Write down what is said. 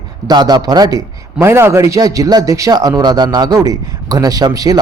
दादा फराटे, महिला आघाडीच्या जिल्हाध्यक्षा अनुराधा नागवडे, घनश्याम शेला.